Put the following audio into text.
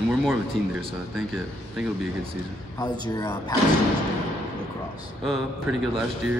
We're more of a team there, so I think it'll be a good season. How's your past years doing lacrosse? Pretty good last year.